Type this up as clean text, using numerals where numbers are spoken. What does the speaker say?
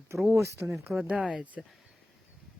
Просто не вкладається.